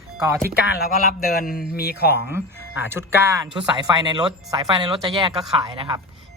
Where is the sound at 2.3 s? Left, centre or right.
Centre.